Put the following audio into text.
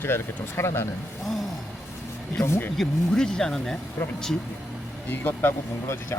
이렇게 좀 살아나는 아, 이런 게 이게 뭉그러지지 않았네. 그러면 그치? 익었다고 뭉그러지지.